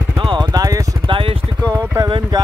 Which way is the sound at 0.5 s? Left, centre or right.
Right.